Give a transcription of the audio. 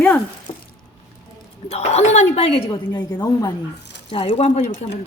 너무 많이 빨개지거든요. 이게 너무 많이. 자, 요거 한번 이렇게 한번.